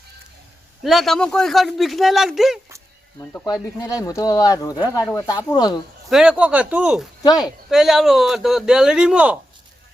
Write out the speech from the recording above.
એટલે તમે કોઈ કઈ બીક નહીં લાગતી? મને તો કોઈ બીક નહીં લાગી, હું તો આ રોધડા કાઢું તાપુરો છું. પેલે કોક હતું. ચોય? પેલે આપણો દેલડીમાં.